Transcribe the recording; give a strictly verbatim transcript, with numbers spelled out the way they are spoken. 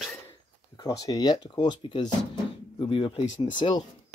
Across here yet, of course, because we'll be replacing the sill.